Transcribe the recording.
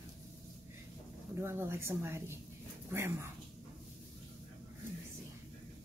Or do I look like somebody? Grandma. Let me see.